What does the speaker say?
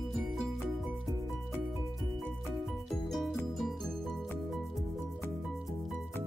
(no speech)